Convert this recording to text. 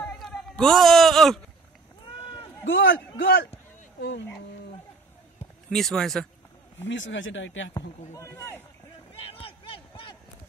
Goal goal goal. Miss भएछ। Miss भएछ direct.